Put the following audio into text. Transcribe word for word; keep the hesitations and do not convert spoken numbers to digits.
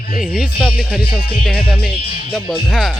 नाही, हीच तर आपली खरी संस्कृती आहे. तर आम्ही एकदा बघा.